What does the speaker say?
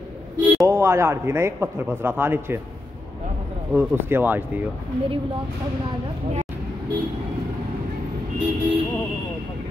वो आवाज आ रही थी ना, एक पत्थर फंस रहा था नीचे, उसकी आवाज थी वो। मेरी व्लॉग का बना रहा।